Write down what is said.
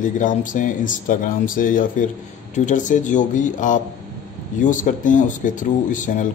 Telegram से, Instagram से या फिर ट्विटर से, जो भी आप यूज़ करते हैं उसके थ्रू इस चैनल।